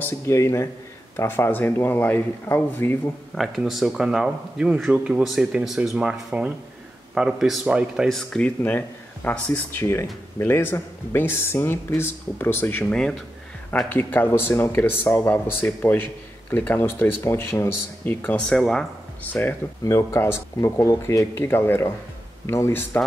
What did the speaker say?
Conseguir aí, né, tá fazendo uma live ao vivo aqui no seu canal de um jogo que você tem no seu smartphone para o pessoal aí que está inscrito, né, assistirem, beleza? Bem simples o procedimento. Aqui, caso você não queira salvar, você pode clicar nos três pontinhos e cancelar, certo? No meu caso, como eu coloquei aqui, galera, ó, não listar.